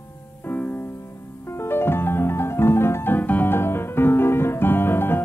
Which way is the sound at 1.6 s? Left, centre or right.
Left.